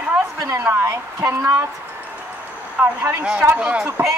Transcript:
Husband and I are having struggled to pay.